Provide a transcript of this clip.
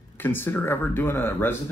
Consider ever doing a resident